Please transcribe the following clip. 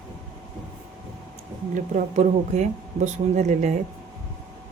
आपले proper hook हे बसवून झालेले आहेत.